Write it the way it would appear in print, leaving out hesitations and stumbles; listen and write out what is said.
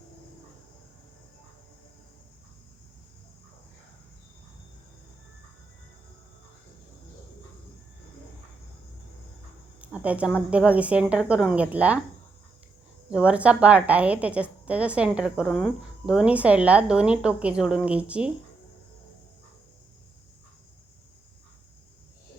आता याचा मध्यभागी सेंटर करून घेतला. जो वरचा पार्ट आहे त्याचा सेंटर करून दोन्ही साईडला दोन्ही टोके जोडून घ्यायची.